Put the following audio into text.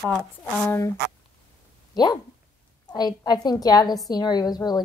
Thoughts. Yeah, I think, yeah, the scenery was really